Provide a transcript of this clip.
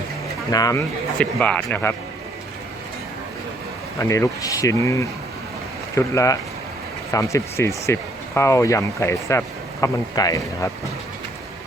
น้ำ10 บาทนะครับ อันนี้ลูกชิ้น ชุดละ 30 40ข้าวยำไก่แซ่บข้าวมันไก่นะครับ